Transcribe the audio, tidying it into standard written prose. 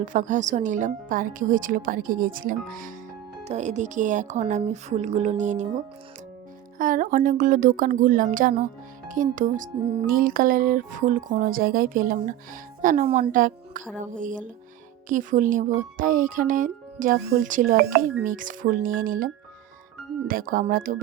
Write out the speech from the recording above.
ঘাসও নিলাম, পার্কে হয়েছিল, পার্কে গিয়েছিলাম। তো এদিকে এখন আমি ফুলগুলো নিয়ে নিব। আর অনেকগুলো দোকান ঘুরলাম জানো, কিন্তু নীল কালারের ফুল কোনো জায়গায় পেলাম না। জানো মনটা খারাপ হয়ে গেল, কি ফুল নিব। তাই এখানে যা ফুল ছিল আর কি মিক্স ফুল নিয়ে নিলাম। দেখো আমরা তো।